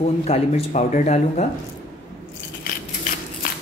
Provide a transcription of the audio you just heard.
काली मिर्च पाउडर डालूँगा।